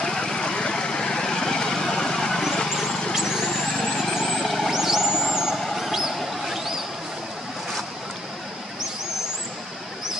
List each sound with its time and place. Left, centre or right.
0.0 s vehicle: centre
3.2 s vehicle: centre
3.5 s vehicle: centre
4.6 s vehicle: centre
5.7 s a sound: centre